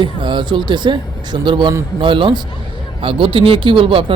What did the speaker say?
চলতেছে সুন্দরবন 9 লঞ্চ। গতি নিয়ে কি বলবো, আপনারা।